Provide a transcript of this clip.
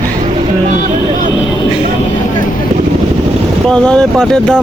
বাজারে পাটের দাম।